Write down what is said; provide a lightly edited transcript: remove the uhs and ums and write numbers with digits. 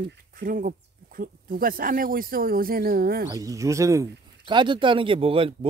그런 거 누가 싸매고 있어 요새는. 아, 요새는 까졌다는 게 뭐가.